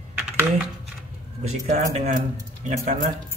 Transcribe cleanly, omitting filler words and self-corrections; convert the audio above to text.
Oke, bersihkan dengan minyak tanah.